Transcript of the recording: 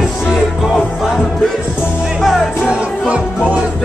Shit, go find a bitch. Tell the fuck boys.